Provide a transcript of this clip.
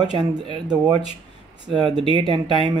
And the watch, the date and time.